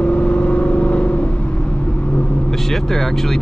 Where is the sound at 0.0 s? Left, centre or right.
Left.